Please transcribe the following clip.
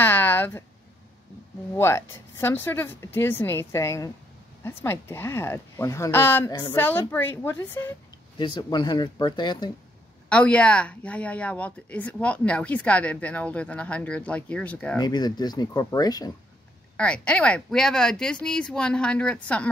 Have what? Some sort of Disney thing. That's my dad. 100th anniversary? Celebrate, what is it? His 100th birthday, I think. Oh, yeah. Yeah. Walt, is it Walt? No, he's got to have been older than 100, like years ago. Maybe the Disney Corporation. All right. Anyway, we have a Disney's 100th something.